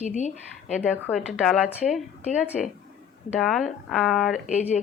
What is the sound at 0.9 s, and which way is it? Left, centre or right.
A woman's voice, centre.